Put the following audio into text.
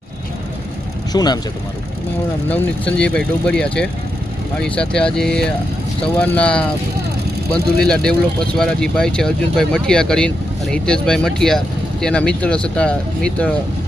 શું નામ છે તમારું? મારું નામ નવનીત સંજયભાઈ ડોબરિયા છે. મારી સાથે આજે સવારના બંધુલીલા ડેવલપર્સવાળા જે ભાઈ છે અર્જુનભાઈ મઠિયા કરીને અને હિતેશભાઈ મઠિયા, તેના મિત્ર હતા, મિત્ર.